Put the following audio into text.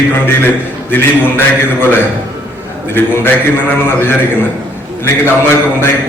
20-യിൽ ദിലീപ് ഉണ്ടാക്കിയതുപോലെ, ദിലീപ് ഉണ്ടാക്കി എന്നാണ് ഞാൻ വിചാരിക്കുന്നത്. ഇല്ലെങ്കിൽ അമ്മയൊക്കെ ഉണ്ടാക്കി.